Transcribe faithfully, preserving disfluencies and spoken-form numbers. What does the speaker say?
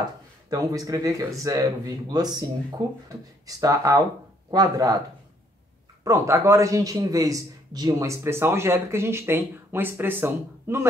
Então, vou escrever aqui, ó, zero vírgula cinco está ao quadrado. Pronto, agora a gente, em vez de uma expressão algébrica, a gente tem uma expressão numérica.